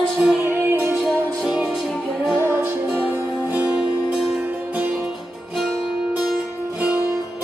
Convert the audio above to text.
是一场星星搁浅。